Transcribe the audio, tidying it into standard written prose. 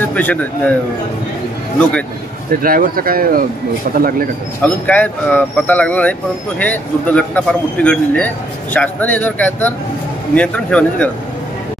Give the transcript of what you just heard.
Patient लोक आहेत. ते ड्रायव्हरचा काय पता लागले का सर? अजून काय पता लागला नाही, परंतु हे दुर्घटना फार मोठी घडलेली आहे. शासनाने याच्यावर काय तर नियंत्रण ठेवण्याची गरज आहे.